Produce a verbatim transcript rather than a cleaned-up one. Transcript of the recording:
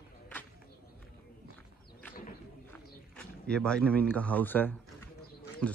ये भाई नवीन का हाउस है। जो।